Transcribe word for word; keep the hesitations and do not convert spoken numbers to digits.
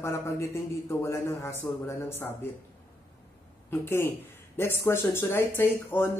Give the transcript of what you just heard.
Para pagdating dito, wala nang hassle, wala nang sabit. Okay. Next question, should I take on